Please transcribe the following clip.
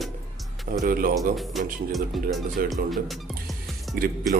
അവരൊരു logo mention ചെയ്തിട്ടുണ്ട്, രണ്ട് സൈഡിലുണ്ട്, ഗ്രിപ്പിലുണ്ട്.